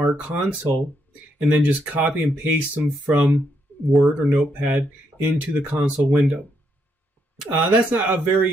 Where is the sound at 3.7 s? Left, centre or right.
Left.